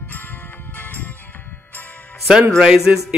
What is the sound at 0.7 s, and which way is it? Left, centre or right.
Music, left.